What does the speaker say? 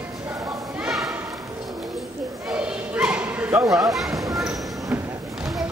Go, Rob.